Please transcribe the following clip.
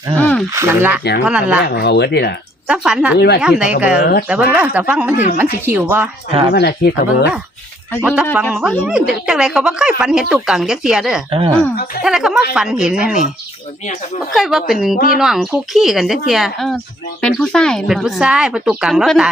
นั่นละ เท่านั้นละ เขาเบิดนี่ล่ะ ถ้าฝันน่ะยามใดก็แต่เบิ่งเด้อ แต่ฟังมันสิคิวบ่ ครับ มันอาทิตย์เขาเบิด แต่เบิ่งเด้อ อายุ มันจะฟังว่าจังได๋เขาบ่เคยฝันเห็นตู้กังจักเที่ยเด้อ เออ จังได๋เขามาฝันเห็นเนี่ยนี่ บ่เคยว่าเป็นพี่น้องคุกคีกันจักเที่ย เออ เป็นผู้ชาย เป็นผู้ชาย ประตูกัง เพิ่น แล้วตา